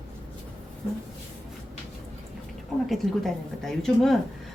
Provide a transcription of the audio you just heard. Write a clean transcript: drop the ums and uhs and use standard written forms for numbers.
이렇게 조그맣게 들고 다니는 거다. 요즘은.